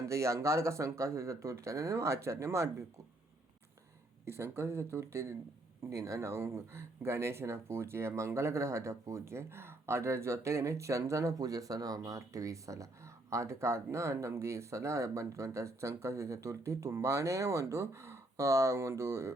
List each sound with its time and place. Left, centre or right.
0.0 s speech: right
4.3 s speech: right